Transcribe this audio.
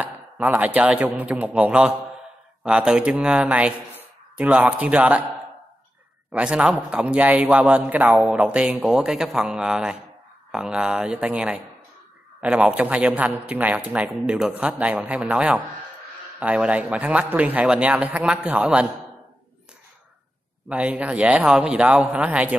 Nó lại chơi chung chung một nguồn thôi. Và từ chân này, chân L hoặc chân R đấy, bạn sẽ nối một cọng dây qua bên cái đầu đầu tiên của cái phần này, phần tai nghe này. Đây là một trong hai dây âm thanh, chân này hoặc chân này cũng đều được hết. Đây bạn thấy mình nói không? Đây qua đây, bạn thắc mắc cứ liên hệ mình nha, thắc mắc cứ hỏi mình. Đây rất là dễ thôi, không có gì đâu. Nói hai chân.